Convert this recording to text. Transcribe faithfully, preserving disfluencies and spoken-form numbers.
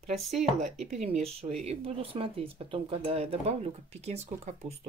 Просеяла и перемешиваю. И буду смотреть потом, когда я добавлю пекинскую капусту.